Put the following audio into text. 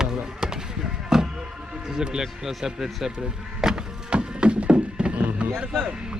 तुझं collect separate separate.